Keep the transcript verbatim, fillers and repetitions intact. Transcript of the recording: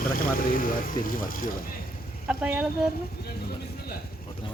പ്രാവശ്യം മാത്രമേ ഈ വിവാഹം ശരിക്കും വർക്ക് ചെയ്യുള്ളൂ. അപ്പൊ അയാളെന്ത് പറഞ്ഞു? ഒന്നും പറഞ്ഞില്ല.